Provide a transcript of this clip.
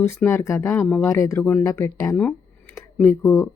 చూస్తున్నారు కదా, అమ్మవారు ఎదురుగుండా పెట్టాను. మీకు.